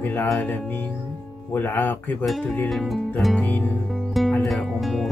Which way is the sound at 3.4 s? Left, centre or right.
Left.